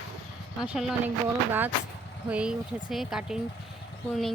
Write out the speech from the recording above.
মাশাআল্লাহ অনেক বড় গাছ হয়েই উঠেছে, কাটিং প্রুনিং।